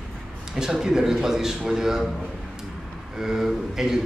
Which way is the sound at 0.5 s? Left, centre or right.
Centre.